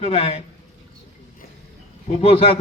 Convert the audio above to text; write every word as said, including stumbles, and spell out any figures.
आहे, फुफ्फुसाचा.